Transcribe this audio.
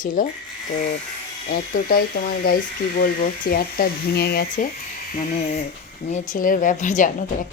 ছিল। তো এতটাই তোমার গাইস কি বলবো, চেয়ারটা ভেঙে গেছে। মানে মেয়ে ছেলের ব্যাপার জানো তো।